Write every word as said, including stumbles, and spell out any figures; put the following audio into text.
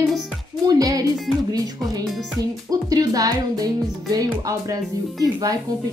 Temos mulheres no grid correndo, sim. O trio da Iron Dames veio ao Brasil e vai competir.